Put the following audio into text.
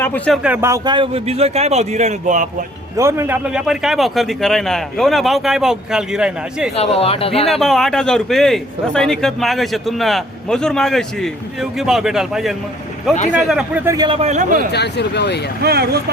आपण सरकार भाव काय, बिजोय काय भाव दिराय भाऊ? आपण गव्हर्नमेंट आपला व्यापारी काय भाव खरेदी कराय ना? गहूना भाव काय भाव खाल गिराय ना असे? बिना भाव 8,000 रुपये. रासायनिक खत मागायचे, तुम्हाला मजूर मागायची, योग्य भाव भेटायला पाहिजे. मग गहू 3,000 पुढे तर गेला पाहिजे ना मग. 400 रुपये होई. हा, रोज.